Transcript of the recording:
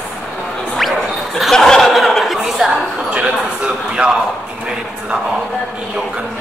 我觉得只是不要因为你知道哦，你有跟。